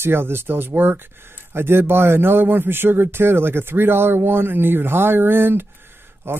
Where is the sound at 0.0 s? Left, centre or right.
Right.